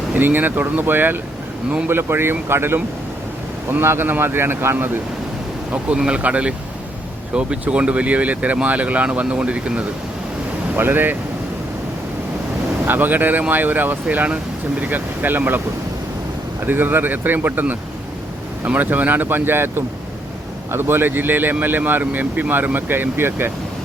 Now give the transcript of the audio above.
ഇനി ഇങ്ങനെ തുടർന്നു പോയാൽ നൂമ്പലപ്പുഴയും കടലും ഒന്നാകുന്ന മാതിരിയാണ് കാണുന്നത്. നോക്കൂ നിങ്ങൾ, കടൽ ശോഭിച്ചുകൊണ്ട് വലിയ വലിയ തിരമാലകളാണ് വന്നുകൊണ്ടിരിക്കുന്നത്. വളരെ അപകടകരമായ ഒരു അവസ്ഥയിലാണ് ചെമ്പിരിക്ക കല്ലമ്പളപ്പ്. അധികൃതർ എത്രയും പെട്ടെന്ന് നമ്മുടെ ചെമ്മനാട് പഞ്ചായത്തും അതുപോലെ ജില്ലയിലെ MLA-മാരും MP-മാരും ഒക്കെ MP ഒക്കെ.